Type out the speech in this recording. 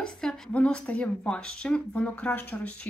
Воно стає важчим, воно краще розчісується.